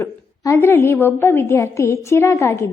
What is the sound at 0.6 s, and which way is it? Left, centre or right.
Speech, left.